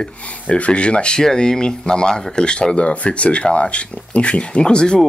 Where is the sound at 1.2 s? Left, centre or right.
Centre.